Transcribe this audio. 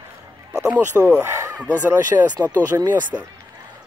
Потому что, возвращаясь на то же место,